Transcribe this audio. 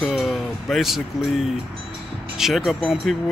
To basically check up on people.